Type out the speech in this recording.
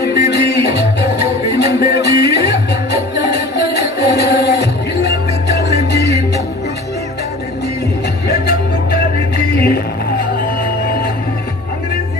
دی۔